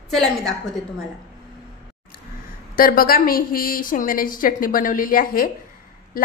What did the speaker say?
चला मी दाखवते तुम्हाला. तर बघा, मी ही शेंगदाण्याची चटणी बनवलेली आहे.